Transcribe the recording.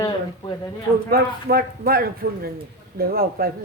อ เปิดแล้วเนี่ย พูดว่าพุ่นนั่นเดี๋ยวเอาไป